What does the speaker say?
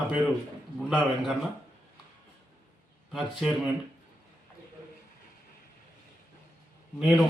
నా పేరు గుండా వెంకన్న, ప్యాక్స్ చైర్మన్. నేను.